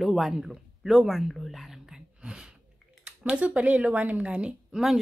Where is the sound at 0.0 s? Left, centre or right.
Centre.